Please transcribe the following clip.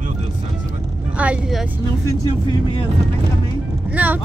Meu Deus do céu, você vai... Ai, Jesus. Não sentiu firmeza, mas também... Não.